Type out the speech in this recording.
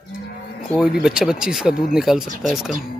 कोई भी बच्चा बच्ची इसका दूध निकाल सकता है इसका।